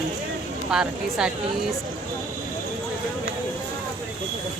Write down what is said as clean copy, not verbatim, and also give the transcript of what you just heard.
पार्टीसाठी.